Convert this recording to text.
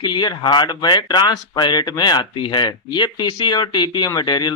Clear hard back transparent में आती है। ये पीसी और टीपीए मटेरियल।